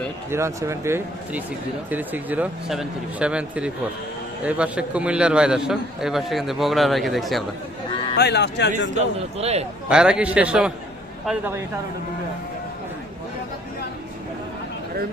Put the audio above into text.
01728 360 360 734। 734। এই পাশে কুমিল্লার ভাই দর্শক, এই পাশে কিন্তু বগুড়ার ভাইকে দেখছি আমরা। ভাই লাস্টে আছেন তো। ভাইরা কি শেষ সময়? আরে দেখো, এটা আর ওটা দুটো।